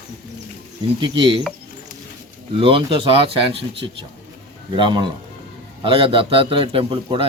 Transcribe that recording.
ఇంటికి లోన్తో సహా శాంక్షన్ ఇచ్చి ఇచ్చాం గ్రామంలో. అలాగే దత్తాత్రేయ టెంపుల్ కూడా.